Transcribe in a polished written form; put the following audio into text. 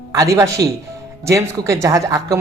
আদিবাসী James কুকের জাহাজ আক্রমণ।